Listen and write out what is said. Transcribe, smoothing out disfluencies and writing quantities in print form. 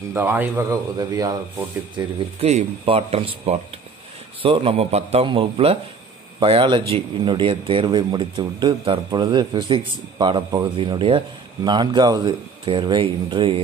இந்த ஆய்வக உதவியாளர் போட்டித் தேர்விற்கு importance part. So நம்ம 10ஆம் வகுப்பில் பயாலஜியினுடைய தேர்வை முடித்துவிட்டு தற்பொழுது ஃபிசிக்ஸ் பாடப்பகுதியினுடைய 4வது தேர்வை இன்று.